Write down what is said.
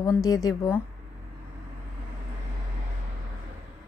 লবণ দিয়ে দেব।